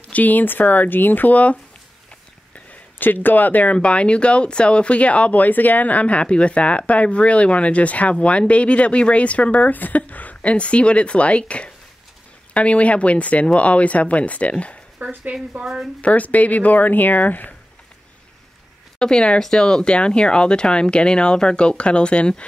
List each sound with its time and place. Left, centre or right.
0.1 s speech: left
3.0 s speech: left
3.7 s speech: left
15.0 s speech: right
15.6 s a woman's voice: centre
16.0 s speech: left
18.9 s speech: centre